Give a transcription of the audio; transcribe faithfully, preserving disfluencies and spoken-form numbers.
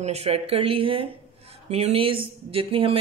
हमने श्रेड कर ली है। मेयोनीज जितनी हमें।